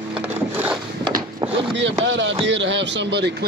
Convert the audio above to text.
Wouldn't be a bad idea to have somebody clean.